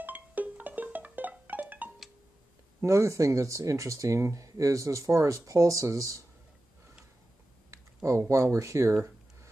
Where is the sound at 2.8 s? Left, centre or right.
Right.